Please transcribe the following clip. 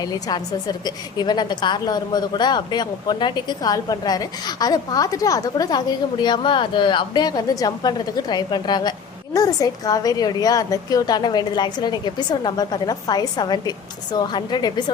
Highly chances இருக்குது. Even அந்த காரில் வரும்போது கூட அப்படியே அவங்க பொண்டாட்டிக்கு கால் பண்ணுறாரு. அதை பார்த்துட்டு அதை கூட தாங்கிக்க முடியாமல் அது அப்படியே அங்கே வந்து ஜம்ப் பண்ணுறதுக்கு ட்ரை பண்ணுறாங்க. இன்னொரு சைட் காவேரியோடைய அந்த க்யூட்டான வேண்டுதல். ஆக்சுவலாக எனக்கு எபிசோட் நம்பர் பார்த்தீங்கன்னா 570. So 100 episode.